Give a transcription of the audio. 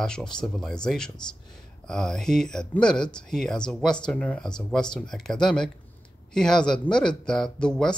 Of civilizations. He admitted, he as a Westerner, as a Western academic, he has admitted that the West